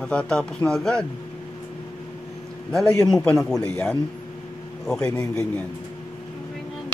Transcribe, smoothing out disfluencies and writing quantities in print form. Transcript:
Matatapos na agad. Lalagyan mo pa ng kulay yan? Okay na yung ganyan. Okay na.